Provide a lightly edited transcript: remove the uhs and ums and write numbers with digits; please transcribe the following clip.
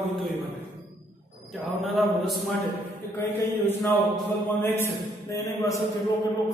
હોય તો એ માટે કે આવનારા વર્ષ માટે એ કઈ કઈ યોજનાઓ અમલમાં મૂકશે ને એની પાછળ કેટલો કેટલો.